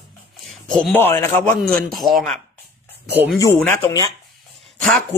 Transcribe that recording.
ผมบอกเลยนะครับว่าเงินทองอ่ะ ผมอยู่นะตรงเนี้ย ถ้าคุณ